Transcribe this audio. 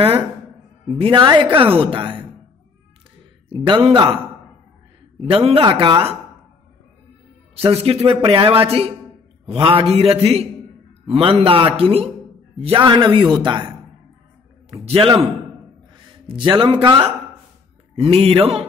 विनायक होता है। गंगा, गंगा का संस्कृत में पर्यायवाची भागीरथी, मंदाकिनी, जाह्नवी होता है। जलम, जलम का नीरम।